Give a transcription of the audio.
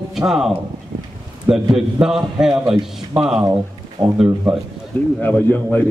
Child that did not have a smile on their face. I do have a young lady.